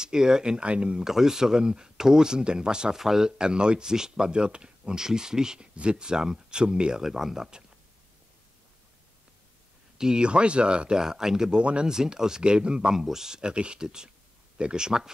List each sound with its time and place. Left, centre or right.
0.0 s speech: centre
1.0 s speech: centre
9.9 s speech: centre